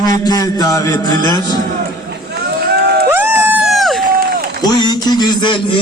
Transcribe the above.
Kıymetli davetliler, bu iki güzel